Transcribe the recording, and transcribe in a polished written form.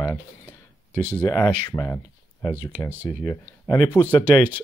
This is the Ashman, as you can see here. And he puts the date.